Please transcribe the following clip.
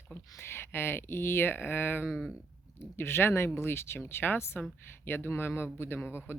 І вже найближчим часом, я думаю, ми будемо виходити.